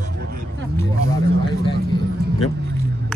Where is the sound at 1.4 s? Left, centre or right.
Centre.